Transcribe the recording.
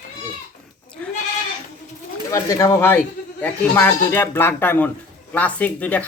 এবার দেখাবো ভাই একই মায়ের দুইটা black diamond classic দুইটা।